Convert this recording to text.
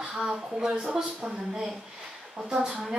다 곡을 쓰고 싶었는데 어떤 장면.